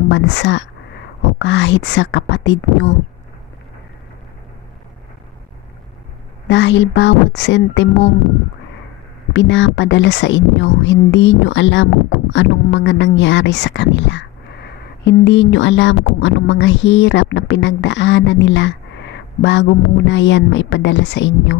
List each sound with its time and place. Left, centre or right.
0.1 s speech: left
6.4 s speech: left
9.3 s speech: left